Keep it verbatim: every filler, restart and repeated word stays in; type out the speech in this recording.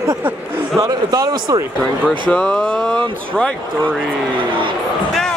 thought, it, thought it was three. Trent Grisham, strike three. Now.